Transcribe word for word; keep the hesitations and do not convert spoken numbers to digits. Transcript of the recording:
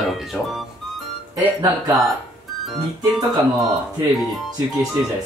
るわけでしょ。え、なんか日テレとかのテレビで中継してるじゃないですか。